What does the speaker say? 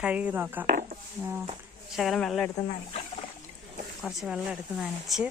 കഴുകി നോക്കാം. ശകലം വെള്ളം എടുത്ത് നനയ്ക്കാം. കുറച്ച് വെള്ളം എടുത്ത് നനച്ച്.